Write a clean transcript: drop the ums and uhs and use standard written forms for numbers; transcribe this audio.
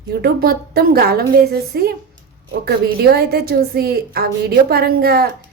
YouTube మొత్తం గాలం వేసేసి ఒక వీడియో అయితే చూసి ఆ వీడియో పరంగా.